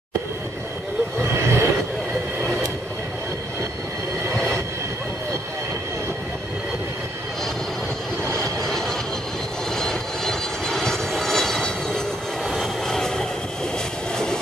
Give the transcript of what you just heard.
(no speech)